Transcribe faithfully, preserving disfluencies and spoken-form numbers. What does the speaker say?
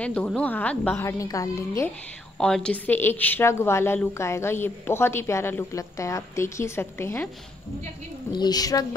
दोनों हाथ बाहर निकाल लेंगे और जिससे एक श्रग वाला लुक आएगा। ये बहुत ही प्यारा लुक लगता है, आप देख ही सकते हैं। ये श्रग।